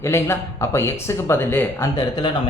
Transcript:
இல்லைங்களா? அப்போ எக்ஸுக்கு பதில் அந்த இடத்துல நம்ம